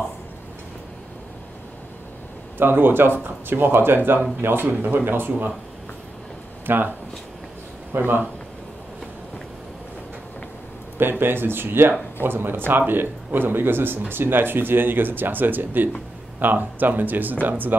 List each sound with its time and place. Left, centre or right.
2.6 s speech: right
6.6 s speech: right
7.9 s speech: right
11.0 s speech: right